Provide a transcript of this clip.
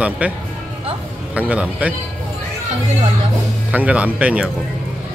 안 빼? 어? 당근 안 빼? 당근이 왔냐고? 당근 안 빼냐고.